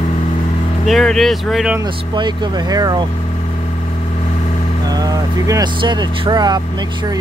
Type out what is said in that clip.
There it is, right on the spike of a harrow. If you're gonna set a trap, make sure